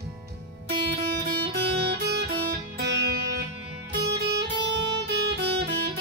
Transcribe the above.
(no speech)